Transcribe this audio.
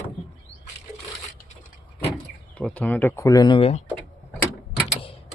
প্রথমে এটা খুলে নেবে।